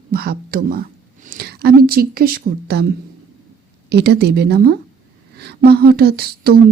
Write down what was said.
ভাবত মা। আমি জিজ্ঞেস করতাম, এটা দেবে না মা? মা হঠাৎ।